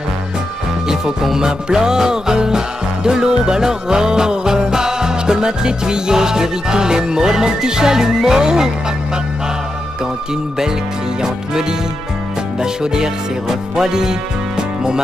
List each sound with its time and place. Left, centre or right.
0.8 s music: centre
12.5 s music: centre